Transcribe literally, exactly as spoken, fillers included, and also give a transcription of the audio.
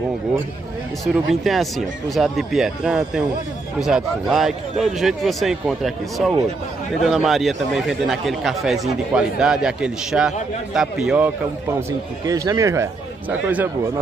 Bom gordo. E surubim tem assim, ó, cruzado de Pietran, tem um cruzado com like, todo jeito você encontra aqui, só o ouro. Tem Dona Maria também vendendo aquele cafezinho de qualidade, aquele chá, tapioca, um pãozinho com queijo, né, minha joia? Essa coisa boa.